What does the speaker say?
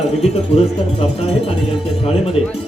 विविध पुरस्कार प्राप्त आहेत आणि ज्यांच्या शाळेमध्ये.